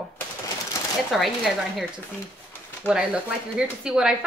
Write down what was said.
It's all right, you guys aren't here to see what I look like. You're here to see what I